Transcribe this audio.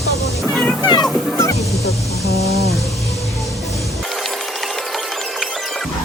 진짜.